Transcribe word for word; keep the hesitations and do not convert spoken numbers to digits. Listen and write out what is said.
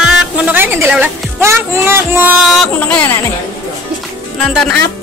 Ngono kae ngendi lah. Ngok ngok ngok ngono kae anake. Nonton apa?